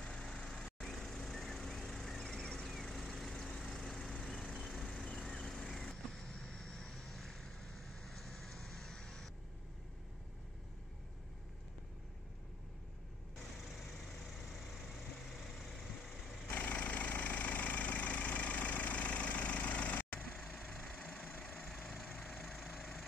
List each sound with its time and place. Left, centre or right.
0.0 s vehicle: centre
16.4 s vehicle: left
22.0 s a sound: centre
22.4 s vehicle: centre